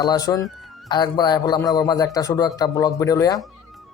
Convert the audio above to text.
ভালো আছেন। আর একবার আয়া পড়লাম আমরা মাঝে একটা ছোটো একটা ব্লগ ভিডিও লইয়া।